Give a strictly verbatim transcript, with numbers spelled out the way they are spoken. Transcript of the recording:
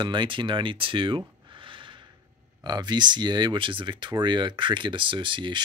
In nineteen ninety-two, uh, V C A, which is the Victoria Cricket Association.